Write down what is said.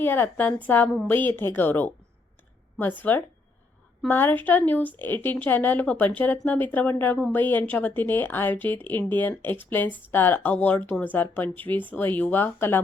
या रत्नांचा मुंबई येथे गौरव. Mhaswad. Maharashtra news 18 channel व पंचरत्न मित्रमंडळ मुंबई यांच्या वतीने आयोजित Indian express star award 2025 व युवा कला.